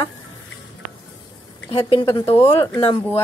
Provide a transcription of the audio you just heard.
Headpin pentul 6 buah.